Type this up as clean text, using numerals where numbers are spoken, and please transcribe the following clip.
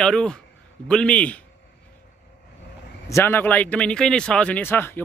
गुल्मी जानको लागि एकदमै निकै नै सहज हुनेछ। यो।